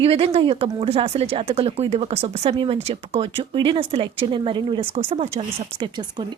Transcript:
ఈ విధంగా ఈ యొక్క మూడు రాశుల జాతకులకు ఇది ఒక శుభ సమయం అని చెప్పుకోవచ్చు. వీడియో నచ్చితే లైక్ చేయండి. మరిన్ని వీడియోస్ కోసం మా ఛానల్ సబ్స్క్రైబ్ చేసుకోండి.